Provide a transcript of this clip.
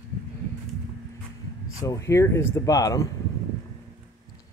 So here is the bottom.